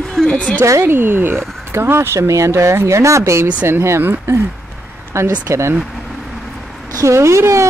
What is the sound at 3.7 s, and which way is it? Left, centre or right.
Speech, right.